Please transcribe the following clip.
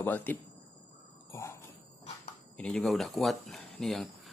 Double tip. Oh, ini juga udah kuat. Ini yang